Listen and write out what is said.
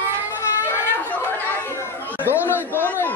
दोनों ही दोनों ही।